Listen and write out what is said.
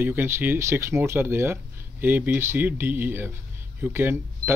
You can see 6 modes are there, A, B, C, D, E, F. You can